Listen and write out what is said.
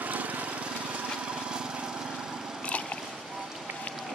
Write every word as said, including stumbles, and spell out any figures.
(no speech)